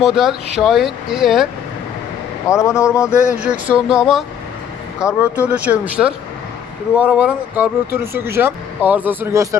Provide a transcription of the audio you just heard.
Model Şahin IE. Araba normalde enjeksiyonlu ama karbüratörle çevirmişler. Şimdi bu arabanın karbüratörünü sökeceğim. Arızasını göster.